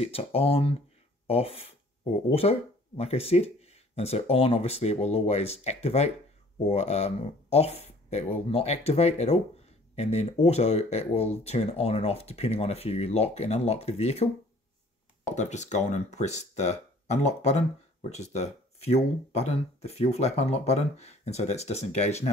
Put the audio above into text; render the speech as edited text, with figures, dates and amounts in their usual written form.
Set to on, off, or auto, like I said. And so on, obviously, it will always activate, or off, it will not activate at all. And then auto, it will turn on and off depending on if you lock and unlock the vehicle. I've just gone and pressed the unlock button, which is the fuel button, the fuel flap unlock button. And so that's disengaged now.